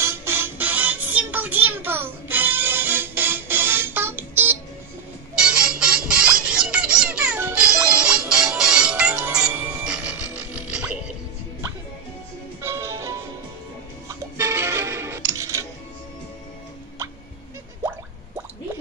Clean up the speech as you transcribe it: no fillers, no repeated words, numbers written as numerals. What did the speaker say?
Simple Dimple. Pop E. Simple Dimple.